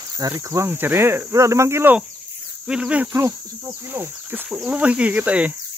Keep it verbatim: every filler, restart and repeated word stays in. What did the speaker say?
Dari guang jare piro lima kilo. Wih lebih, Bro. sepuluh kilo. Ke sepuluh iki kita eh.